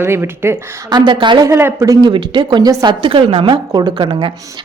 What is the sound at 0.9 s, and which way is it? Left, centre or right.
Speech, right.